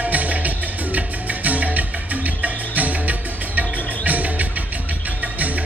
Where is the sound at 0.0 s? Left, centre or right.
Right.